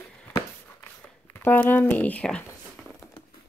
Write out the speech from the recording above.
Para mi hija.